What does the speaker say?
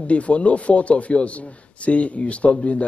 Day for no fault of yours, say you stop doing that.